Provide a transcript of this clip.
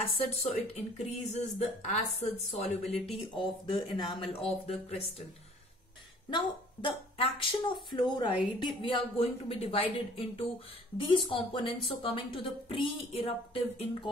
Acid, so it increases the acid solubility of the enamel of the crystal. Now, the action of fluoride, we are going to be divided into these components. So coming to the pre-eruptive